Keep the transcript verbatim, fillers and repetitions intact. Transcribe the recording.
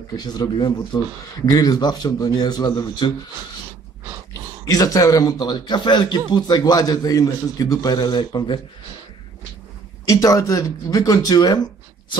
Jak się zrobiłem, bo to grill z babcią to nie jest lada wyczyn. I zacząłem remontować kafelki, puce, gładzie, te inne wszystkie duperele, jak pan wie. I toaletę wykończyłem.